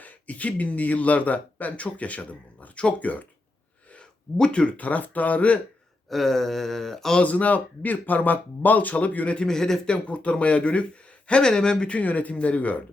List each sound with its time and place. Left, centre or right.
0.0 s speech: left
4.4 s speech: left
4.8 s speech: left
6.1 s a sound: centre
7.2 s speech: left
9.5 s a sound: centre
9.8 s speech: left
11.3 s speech: left